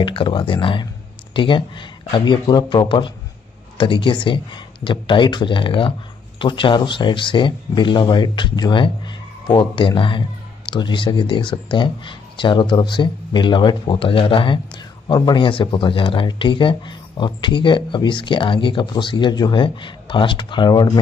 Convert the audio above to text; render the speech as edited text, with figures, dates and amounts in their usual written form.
करवा देना है। ठीक है, अब ये पूरा प्रॉपर तरीके से जब टाइट हो जाएगा तो चारों साइड से बिरला वाइट जो है पोत देना है। तो जैसा कि देख सकते हैं चारों तरफ से बिरला वाइट पोता जा रहा है और बढ़िया से पोता जा रहा है। ठीक है, और ठीक है, अब इसके आगे का प्रोसीजर जो है फास्ट फॉरवर्ड में।